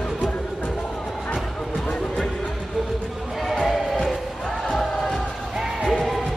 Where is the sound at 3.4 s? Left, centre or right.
Centre.